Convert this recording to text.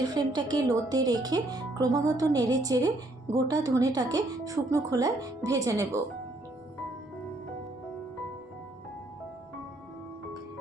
ফ্লেমটাকে লোতে রেখে ক্রমাগত নেড়ে চেড়ে গোটা ধনেটাকে শুকনো খোলায় ভেজে নেব।